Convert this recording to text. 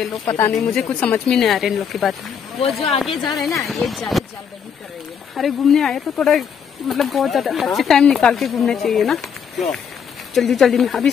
लोग पता नहीं, मुझे कुछ समझ में नहीं आ रही इन लोग की बात। वो जो आगे जा रहे हैं ना, ये ज्यादा चालबाजी कर रही है। अरे घूमने आए तो थोड़ा मतलब बहुत ज्यादा अच्छे टाइम निकाल के घूमना चाहिए ना, जल्दी जल्दी में। अभी।